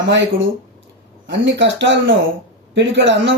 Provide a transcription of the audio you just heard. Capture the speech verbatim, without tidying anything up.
అమాయకుడు. అన్ని కష్టాలను పిడికెడు అన్నం.